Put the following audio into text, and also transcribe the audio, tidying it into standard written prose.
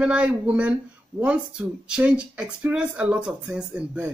woman wants to change, experience a lot of things in bed.